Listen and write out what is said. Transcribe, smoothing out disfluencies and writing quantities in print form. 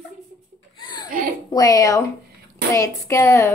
Well, let's go.